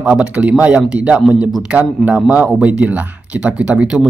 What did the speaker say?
Abad kelima yang tidak menyebutkan nama Ubaidillah. Kitab-kitab itu